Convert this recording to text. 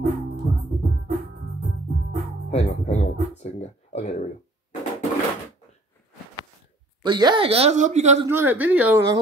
Hang on a second, guys. Okay, there we go. But yeah, guys, I hope you guys enjoyed that video, and I